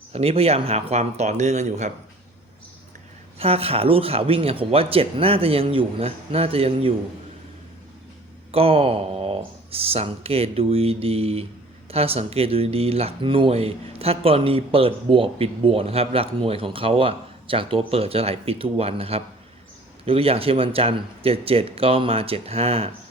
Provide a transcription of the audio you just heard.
ตอนนี้พยายามหาความต่อเนื่องกันอยู่ครับ ถ้าขาลูดขาวิ่งเนี่ยผมว่า 7 น่าจะยังอยู่นะ น่าจะยังอยู่ ก็ สังเกตดูดีถ้าสังเกตดูดีหลักหน่วย ถ้ากรณีเปิดบวกปิดบวกนะครับ หลักหน่วยของเขาอะจากตัวเปิดจะไหลปิดทุกวันนะครับ ยกตัวอย่างเช่นวันจันทร์ 77 ก็มา 75